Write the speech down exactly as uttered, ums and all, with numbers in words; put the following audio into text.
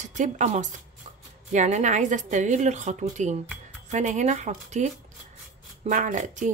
تبقى ماسك، يعني أنا عايزه استغل الخطوتين، فأنا هنا حطيت معلقتين.